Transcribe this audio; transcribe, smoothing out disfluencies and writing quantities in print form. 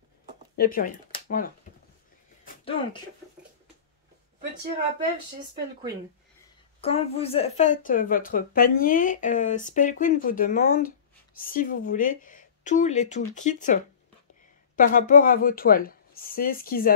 Il n'y a plus rien. Voilà. Donc, petit rappel chez Spellqueen. Quand vous faites votre panier, Spellqueen vous demande si vous voulez tous les toolkits par rapport à vos toiles. C'est ce qu'ils